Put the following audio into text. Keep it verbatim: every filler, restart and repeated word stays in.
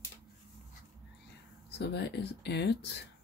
So that is it.